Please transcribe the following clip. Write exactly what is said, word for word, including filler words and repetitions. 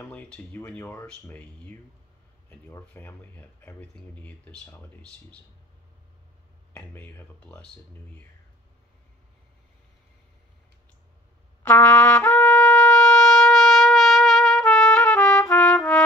To you and yours, may you and your family have everything you need this holiday season. And may you have a blessed new year.